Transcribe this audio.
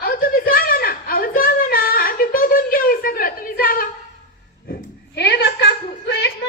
अहो तुम्ही जावा ना, अहो जावा ना, आम्ही बघून घेऊ सगळं, तुम्ही जावा. हे बघ काकू, तू एक.